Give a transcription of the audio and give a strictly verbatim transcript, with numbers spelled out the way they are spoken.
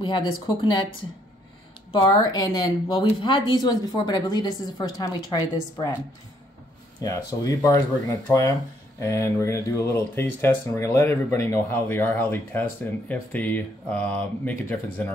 We have this coconut bar, and then, well, we've had these ones before, but I believe this is the first time we tried this brand. Yeah, so these bars, we're gonna try them, and we're gonna do a little taste test, and we're gonna let everybody know how they are, how they test, and if they uh, make a difference in our